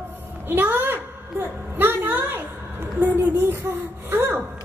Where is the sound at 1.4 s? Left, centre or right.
Right.